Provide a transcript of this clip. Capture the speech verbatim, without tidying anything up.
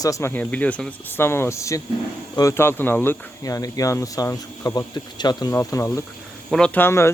Hassas makine biliyorsunuz, ıslanmaması için örtü altına aldık. Yani yağını sağını kapattık. Çatının altına aldık. Buna tamamen.